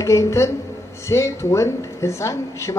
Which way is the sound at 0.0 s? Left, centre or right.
Left.